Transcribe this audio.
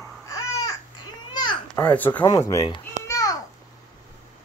No. All right, so come with me. No.